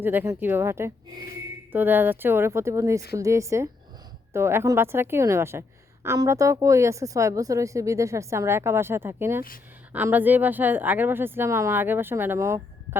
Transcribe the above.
যে দেখেন কীভাবে হাঁটে। তো দেখা যাচ্ছে ওরে প্রতিবন্ধী স্কুল দিয়েছে। তো এখন বাচ্চারা কেউ নেই বাসায়। আমরা তো কই আজকে 6 বছর হয়েছে বিদেশ আসছে, আমরা একা বাসায় থাকি না। আমরা যে বাসায় আগের বাসায় ছিলাম, আমার আগের বাসায় ম্যাডামও।